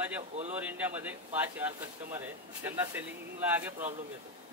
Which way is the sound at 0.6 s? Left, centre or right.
Centre.